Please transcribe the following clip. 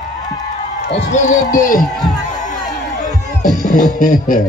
Okitegedde?